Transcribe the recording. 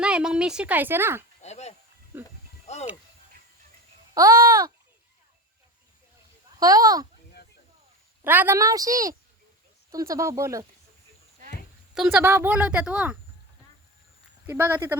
नाही, मग मी शिकायचे ना. ओ हो, राधा मावशी, तुमचा भाऊ बोलवत, तुमचा भाऊ बोलवत्यात हो. ती बघा तिथं.